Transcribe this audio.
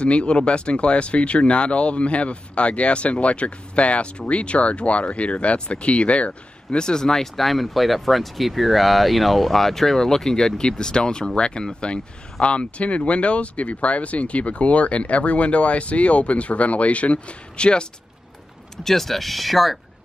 A neat little best-in-class feature. Not all of them have a gas and electric fast recharge water heater. That's the key there. And this is a nice diamond plate up front to keep your trailer looking good and keep the stones from wrecking the thing. Tinted windows give you privacy and keep it cooler. And every window I see opens for ventilation. Just a sharp,